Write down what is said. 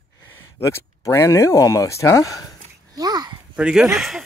Looks brand new almost, huh? Yeah. Pretty good.